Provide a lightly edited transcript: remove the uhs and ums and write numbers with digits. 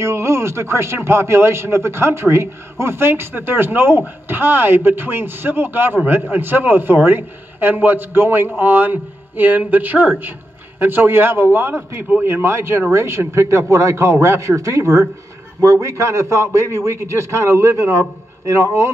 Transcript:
You lose the Christian population of the country who thinks that there's no tie between civil government and civil authority and what's going on in the church. And so you have a lot of people in my generation picked up what I call rapture fever, where we kind of thought maybe we could just kind of live in our own